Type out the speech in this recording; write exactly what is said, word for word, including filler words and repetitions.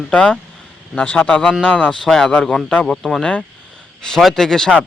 ঘন্টা না সাত হাজার না না ছয় হাজার ঘন্টা, বর্তমানে ছয় থেকে সাত।